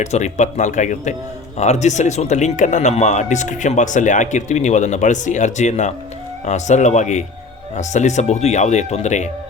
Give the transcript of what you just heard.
2024 ಆಗಿರುತ್ತೆ. ಅರ್ಜಿ ಸಲ್ಲಿಸುವಂಥ ಲಿಂಕನ್ನು ನಮ್ಮ ಡಿಸ್ಕ್ರಿಪ್ಷನ್ ಬಾಕ್ಸಲ್ಲಿ ಹಾಕಿರ್ತೀವಿ. ನೀವು ಅದನ್ನು ಬಳಸಿ ಅರ್ಜಿಯನ್ನು ಸರಳವಾಗಿ ಸಲ್ಲಿಸಬಹುದು, ಯಾವುದೇ ತೊಂದರೆ.